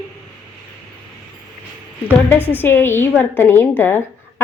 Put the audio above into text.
ದೊಡ್ಡ ಸೊಸೆಯ ಈ ವರ್ತನೆಯಿಂದ.